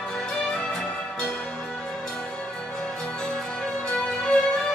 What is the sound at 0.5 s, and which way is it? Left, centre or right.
Music, centre.